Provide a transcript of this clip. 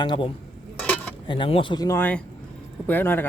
ครับผม ให้หนังงัวสุกจักหน่อย เปื่อยหน่อยแล้วก็